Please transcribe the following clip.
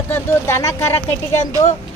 ದನ ಕರ ಕಟ್ಟಿಕೊಂಡು.